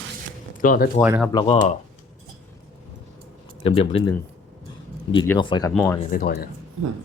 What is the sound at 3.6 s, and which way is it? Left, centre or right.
Speech, centre.